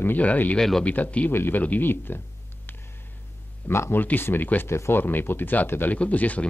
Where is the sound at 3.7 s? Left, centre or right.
Left.